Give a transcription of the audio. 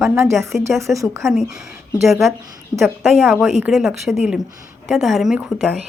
जास्तीत जास्त सुखाने जगात जगता यावं इकडे लक्ष दिले. त्या धार्मिक होत्या.